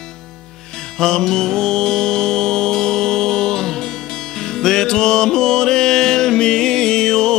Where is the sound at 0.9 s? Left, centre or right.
Centre.